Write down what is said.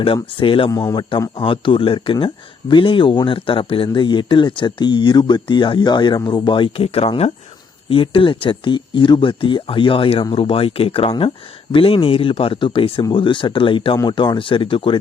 இடம் சேலம் மாவட்டம் ஆத்தூரில் இருக்குங்க. விலை ஓனர் தரப்பிலிருந்து 8,25,000 ரூபாய் கேட்குறாங்க. 8,25,000 ரூபாய் கேட்குறாங்க. விலை நேரில் பார்த்து பேசும்போது சற்று லைட்டாக மட்டும் அனுசரித்து குறைத்து.